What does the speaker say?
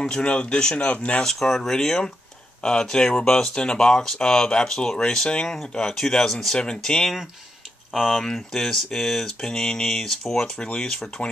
Welcome to another edition of NASCARD Radio. Today we're busting a box of Absolute Racing 2017. This is Panini's fourth release for